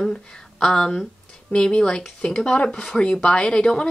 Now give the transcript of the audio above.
Maybe like think about it before you buy it. I don't want to